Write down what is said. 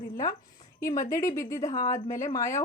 ಈ ಮದ್ದಡಿ ಬಿದ್ದಿದ್ದ ಆದಮೇಲೆ ಮಾಯಾ.